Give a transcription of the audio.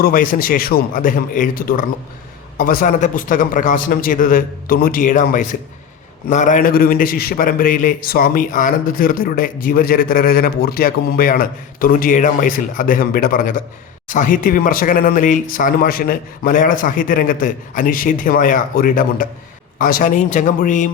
വയസ്സിന് ശേഷവും അദ്ദേഹം എഴുത്തു തുടർന്നു. അവസാനത്തെ പുസ്തകം പ്രകാശനം ചെയ്തത് 97-ാം വയസ്സിൽ. നാരായണഗുരുവിന്റെ ശിഷ്യപരമ്പരയിലെ സ്വാമി ആനന്ദതീർത്ഥരുടെ ജീവചരിത്ര രചന പൂർത്തിയാക്കും മുമ്പെയാണ് 97-ാം വയസ്സിൽ അദ്ദേഹം വിട പറഞ്ഞത്. സാഹിത്യ വിമർശകൻ എന്ന നിലയിൽ സാനുമാഷിന് മലയാള സാഹിത്യരംഗത്ത് അനിഷേധ്യമായ ഒരിടമുണ്ട്. ആശാനെയും ചങ്ങമ്പുഴയെയും.